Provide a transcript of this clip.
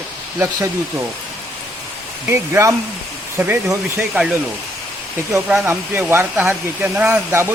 लक्ष दिवचो. एक ग्राम सभेत हो विशय काडलेलो. तेचे उपरांत आमचे वार्ताहर चंद्रहास दाबोळी.